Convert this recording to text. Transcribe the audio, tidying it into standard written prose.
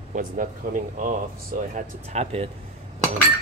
Was not coming off, so I had to tap it.